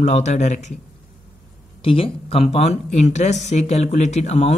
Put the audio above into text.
होता है डायरेक्टली, ठीक है। कंपाउंड इंटरेस्ट से कैलकुलेटेड अमाउंट।